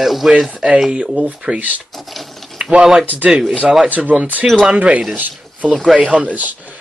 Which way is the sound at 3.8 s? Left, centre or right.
Right.